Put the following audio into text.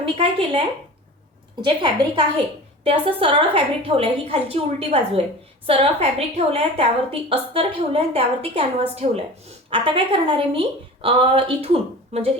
मी काय केलंय, जे फॅब्रिक आहे ते असं सरळ फॅब्रिक ठेवलंय, ही खालची उलटी बाजू आहे, सरळ फॅब्रिक ठेवलंय, त्यावरती अस्तर ठेवलंय आणि त्यावरती कॅनव्हास ठेवलंय. आता काय करणार आहे मी, इथून म्हणजे